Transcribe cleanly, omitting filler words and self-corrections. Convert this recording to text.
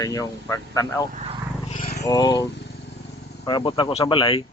Inyong pagtanaw. O pag-abot ako sa balay.